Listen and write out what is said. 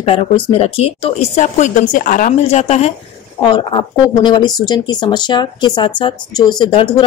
पैरों को इसमें रखिए, तो इससे आपको एकदम से आराम मिल जाता है और आपको होने वाली सूजन की समस्या के साथ साथ जो इसे दर्द हो रहा।